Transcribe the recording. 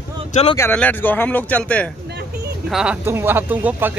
चलो क्या रहा, let's go, हम लोग चलते हैं। हाँ तुमको पक।